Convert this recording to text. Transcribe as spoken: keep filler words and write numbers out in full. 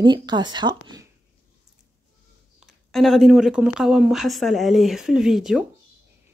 يعني قاصحة. أنا غادي نوريكم القوام محصل عليه في الفيديو.